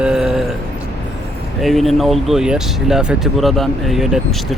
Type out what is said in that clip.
Evinin olduğu yer. Hilafeti buradan yönetmiştir.